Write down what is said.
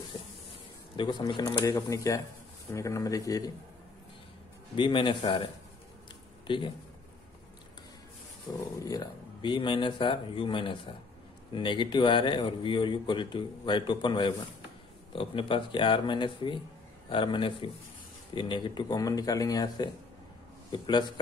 से। देखो समीकरण नंबर 1 अपनी क्या है, समीकरण नंबर 1 ये रही, B minus are है, ठीक है। तो ये रहा B minus R U minus R, negative R है और वी और you positive, y2 upon y1। तो अपने पास क्या r minus v r minus u, तो ये नेगेटिव कॉमन निकालेंगे यहाँ से, ये प्लस।